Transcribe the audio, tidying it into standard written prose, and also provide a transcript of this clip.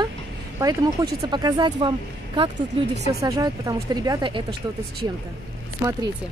Поэтому хочется показать вам, как тут люди все сажают, потому что, ребята, это что-то с чем-то. Смотрите.